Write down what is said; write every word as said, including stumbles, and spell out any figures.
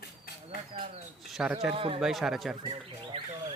সাড়ে চার foot by সাড়ে চার ফুট।